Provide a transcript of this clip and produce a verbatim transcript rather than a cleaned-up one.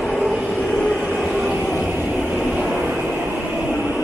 (no speech)